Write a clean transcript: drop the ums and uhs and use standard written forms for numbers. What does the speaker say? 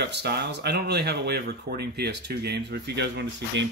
Up styles. I don't really have a way of recording PS2 games, but if you guys want to see game